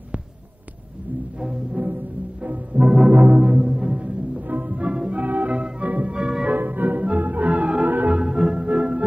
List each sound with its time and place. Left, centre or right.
1.4 s music: right
3.1 s music: right
3.5 s music: centre
3.8 s music: right
4.5 s music: right
4.7 s music: right
5.2 s music: right
6.1 s music: centre
6.5 s music: right
7.9 s music: right
8.5 s music: right